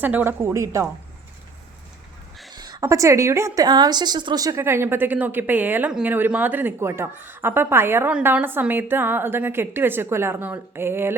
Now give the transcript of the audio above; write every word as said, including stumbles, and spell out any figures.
എന്റെ കൂടെ കൂടിയിട്ടോ. അപ്പോൾ ചെടിയുടെ ആവശ്യ ശുശ്രൂഷയൊക്കെ കഴിഞ്ഞപ്പോഴത്തേക്കും നോക്കിയപ്പോൾ ഏലം ഇങ്ങനെ ഒരുമാതിരി നിൽക്കും കേട്ടോ. അപ്പോൾ പയറുണ്ടാവുന്ന സമയത്ത് ആ അതങ്ങ് കെട്ടി വെച്ചേക്കുമല്ലായിരുന്നു ഏലം.